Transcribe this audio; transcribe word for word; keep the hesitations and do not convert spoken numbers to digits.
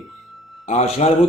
आषाढभूत.